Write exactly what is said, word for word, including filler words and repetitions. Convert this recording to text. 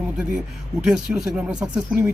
মধ্যে দিয়ে উঠে এসেছিলো, সেগুলো আমরা সাকসেসফুলি।